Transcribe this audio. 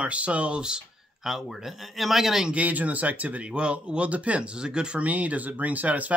Ourselves outward. Am I going to engage in this activity? Well, it depends. Is it good for me? Does it bring satisfaction?